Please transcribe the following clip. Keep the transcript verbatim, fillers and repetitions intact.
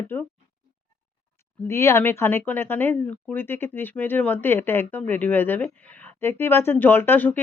একটু দিয়ে আমি খানিকক্ষণ এখানে কুড়ি থেকে তিরিশ মিনিটের মধ্যে এটা একদম রেডি হয়ে যাবে। দেখতেই পাচ্ছেন জলটা শুকিয়ে।